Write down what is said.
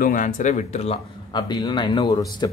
உங்கள் ஆன்சரை விட்டுறலாம். அப்படி இல்லை நான் இன்னும் ஒரு ஸ்டெப்.